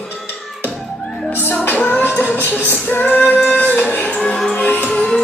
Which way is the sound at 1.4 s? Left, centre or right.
Left.